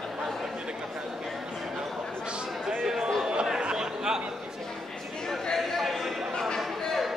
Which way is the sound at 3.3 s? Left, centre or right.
Right.